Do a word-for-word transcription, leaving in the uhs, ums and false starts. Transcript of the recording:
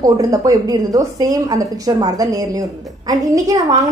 போட்டிருந்தப்போ எப்படி இருந்ததோ சேம் அந்த பிக்சர் மாதிரி தான் நேர்லயும் இருந்தது. அண்ட் இன்னைக்கு நான் வாங்கின